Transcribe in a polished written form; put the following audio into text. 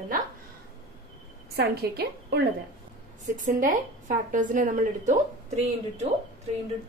എന്ന സംഖ്യയ്ക്ക് ഉള്ളത്. 6ന്റെ ഫാക്ടേഴ്സിനെ നമ്മൾ എടുത്തു. 3 × 2, 3 ×